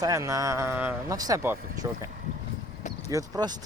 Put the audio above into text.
На все пофіг, чуваки. І от просто.